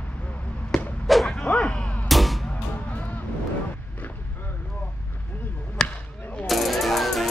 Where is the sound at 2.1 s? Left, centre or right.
Centre.